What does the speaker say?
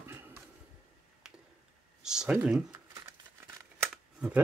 Sailing? Okay.